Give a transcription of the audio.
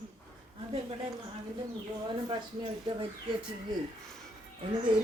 അതിവിടെ മാവിന്റെ മുഴുവനും പശുമ ഒറ്റ വലിക്കുക ചെയ്യേ. അതിന്.